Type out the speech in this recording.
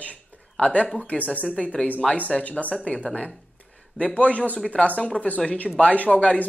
Até porque 63 mais 7 dá 70, né? Depois de uma subtração, professor, a gente baixa o algarismo.